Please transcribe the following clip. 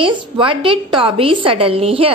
What did Toby suddenly hear?